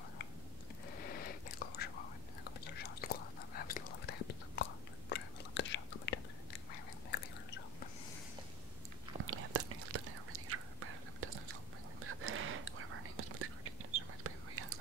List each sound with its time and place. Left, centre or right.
0.9 s whispering: left
6.7 s chewing: left
9.2 s whispering: right